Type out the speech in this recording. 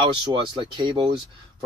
Power source, like cables.